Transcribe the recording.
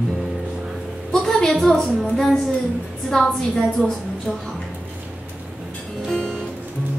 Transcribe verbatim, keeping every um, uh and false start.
不特别做什么，但是知道自己在做什么就好。